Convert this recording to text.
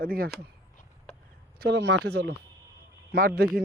এদিকে আসো, চলো মাঠে চলো, মাঠ দেখি।